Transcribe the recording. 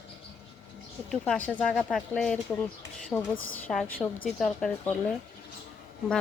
একটু পাশে জায়গা থাকলে এরকম সবুজ শাক সবজি তরকারি করলে।